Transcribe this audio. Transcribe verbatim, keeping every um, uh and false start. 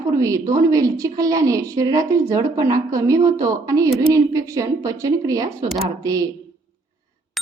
पूर्वी दोन वेलची खाल्ल्याने शरीरातील जडपणा कमी होतो आणि युरिन इन्फेक्शन, पचनक्रिया सुधारते.